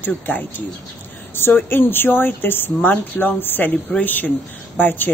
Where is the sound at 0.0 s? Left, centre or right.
Left.